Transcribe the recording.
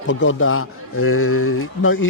Pogoda, no i